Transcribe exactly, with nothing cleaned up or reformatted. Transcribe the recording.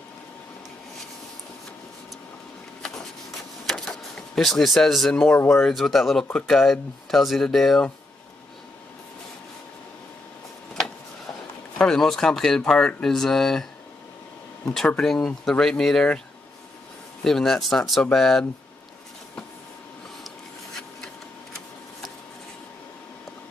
Basically says in more words what that little quick guide tells you to do. Probably the most complicated part is uh, interpreting the rate meter. Even that's not so bad.